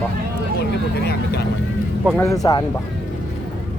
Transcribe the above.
พวกนักศึกษานี่บ่?